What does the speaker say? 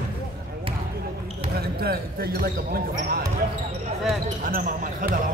انت you like a blink of an eye. أنا مع الخدع.